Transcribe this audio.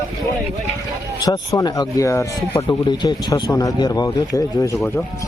611 super ટુકડી છે, 611 ભાવ થયો છે, જોઈ શકો છો.